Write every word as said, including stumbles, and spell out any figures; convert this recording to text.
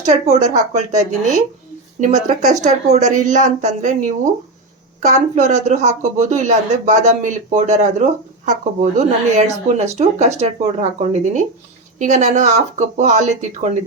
Custard powder ಹಾಕ್ಕೊಳ್ತಾ ಇದ್ದೀನಿ. ನಿಮ್ಮ ಹತ್ರ ಕಸ್ಟರ್ಡ್ ಪೌಡರ್ ಇಲ್ಲ ಅಂತಂದರೆ ನೀವು ಕಾರ್ನ್ಫ್ಲೋರ್ ಆದರೂ ಹಾಕೋಬೋದು, ಇಲ್ಲ ಅಂದರೆ ಬಾದಾಮ್ ಮಿಲ್ಕ್ ಪೌಡರ್ ಆದರೂ ಹಾಕೋಬೋದು. ನಾನು ಎರಡು ಸ್ಪೂನ್ ಅಷ್ಟು ಕಸ್ಟರ್ಡ್ ಪೌಡರ್ ಹಾಕ್ಕೊಂಡಿದ್ದೀನಿ. ಈಗ ನಾನು ಹಾಫ್ ಕಪ್ಪು ಹಾಲು ಎತ್ತಿಟ್ಕೊಂಡಿದ್ದೀನಿ.